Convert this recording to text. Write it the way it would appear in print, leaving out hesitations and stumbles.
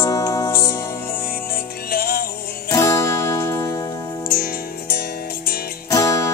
Puso mo'y naglaho na.